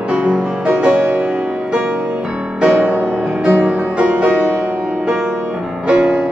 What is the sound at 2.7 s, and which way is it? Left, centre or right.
Music, right.